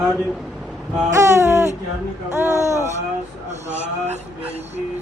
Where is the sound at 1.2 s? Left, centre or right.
Right.